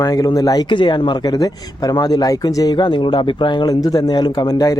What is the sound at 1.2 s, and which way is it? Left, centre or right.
Speech, left.